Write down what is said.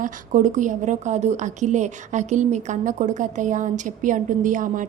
కొడుకు ఎవరో కాదు అఖిలే, అఖిల్ మీ కన్న కొడుకు అత్తయ్య అని చెప్పి అంటుంది. ఆ మాట.